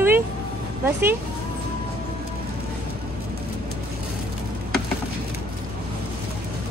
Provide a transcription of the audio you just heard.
Louie? Basi?